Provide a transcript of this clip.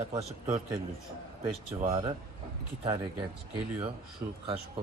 Yaklaşık 4.53 5 civarı iki tane genç geliyor. Şu karşı.